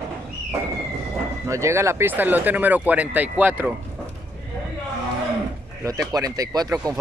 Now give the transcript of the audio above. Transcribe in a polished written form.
Nos llega a la pista el lote número 44. Lote 44 con.